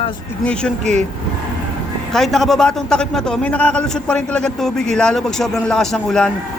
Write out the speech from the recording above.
Ignition key, kahit nakababa tong takip na to, may nakakalusot pa rin talagang tubig eh, lalo pag sobrang lakas ng ulan.